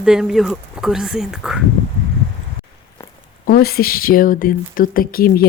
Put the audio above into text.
Кладемо його в корзинку. Ось іще один. Тут такі.